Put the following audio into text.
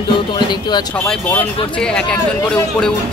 তো তোমরা দেখতে পাচ্ছ সবাই বরণ করছে, এক একজন করে উপরে উঠছে।